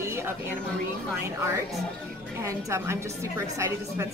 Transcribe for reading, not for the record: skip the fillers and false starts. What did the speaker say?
Of Annamarie Fine Art, and I'm just super excited to spend